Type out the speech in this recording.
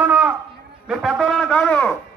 మీరు పెద్దవాళ్ళని కాదు.